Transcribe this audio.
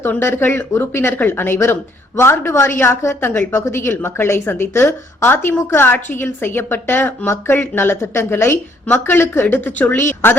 தொண்டர்கள், உறுப்பினர்கள் அனைவரும் வார்டு வாரியாக தங்கள் பகுதியில் மக்களை சந்தித்து அதிமுக ஆட்சியில் செய்யப்பட்ட மக்கள் நலத்திட்டங்களை மக்களுக்கு எடுத்துச் சொல்லி.